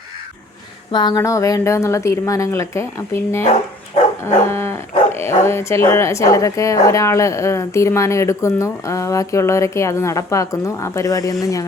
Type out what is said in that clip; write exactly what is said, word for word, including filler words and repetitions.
വാങ്ങണോ വേണ്ടയോ എന്നുള്ള തീരുമാനങ്ങളൊക്കെ. പിന്നെ ചിലർ ചിലരൊക്കെ ഒരാൾ തീരുമാനം എടുക്കുന്നു, ബാക്കിയുള്ളവരൊക്കെ അത് നടപ്പാക്കുന്നു. ആ പരിപാടിയൊന്നും ഞങ്ങൾ.